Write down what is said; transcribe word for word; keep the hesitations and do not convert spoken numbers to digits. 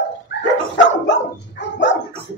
(no speech)